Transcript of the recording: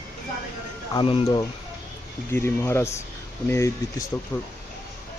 আনন্দ গিরি মহারাজ, উনি এই ভিত্তিস্তম্ভ।